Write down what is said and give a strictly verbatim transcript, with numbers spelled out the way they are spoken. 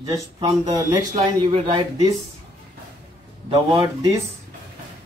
Just from the next line you will write this, the word this.